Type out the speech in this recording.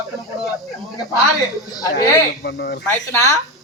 இங்க பாரு. அதே மைத்துனா.